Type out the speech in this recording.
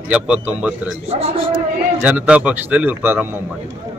79ರಲ್ಲಿ ಜನತಾ ಪಕ್ಷದಲ್ಲಿ ಇವರು ಪ್ರಾರಂಭ ಮಾಡಿದ್ರು.